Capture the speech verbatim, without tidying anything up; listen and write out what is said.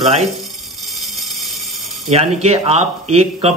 Rice, यानी कि आप एक कप।